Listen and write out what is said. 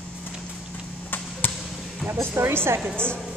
That was 30 seconds.